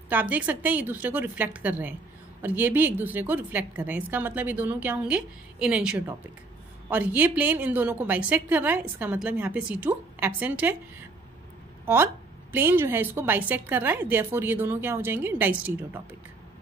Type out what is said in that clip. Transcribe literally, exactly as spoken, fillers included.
तो आप देख सकते हैं ये दूसरे को रिफ्लेक्ट कर रहे हैं और ये भी एक दूसरे को रिफ्लेक्ट कर रहे हैं, इसका मतलब ये दोनों क्या होंगे, इनेंशियोटॉपिक। और ये प्लेन इन दोनों को बाइसेक्ट कर रहा है, इसका मतलब यहाँ पे सी टू एब्सेंट है और प्लेन जो है इसको बाइसेक्ट कर रहा है, देयरफॉर ये दोनों क्या हो जाएंगे, डाइस्टीरियोटॉपिक।